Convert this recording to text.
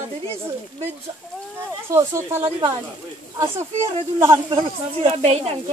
Denise sotto all'animale, a Sofia re dell'albero. Vabbè,